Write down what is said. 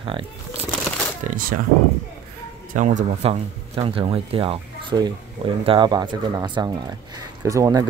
等一下，这样我怎么放？这样可能会掉，所以我应该要把这个拿上来。可是我那个。